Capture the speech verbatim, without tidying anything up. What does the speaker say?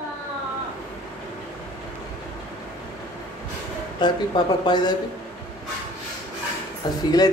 తాపి పాపకు పాయి తాపి అది ఫీల్.